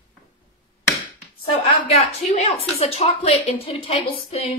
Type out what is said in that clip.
So I've got 2 ounces of chocolate and 2 tablespoons